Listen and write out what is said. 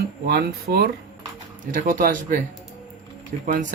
14, এটা কত আসবে? 3.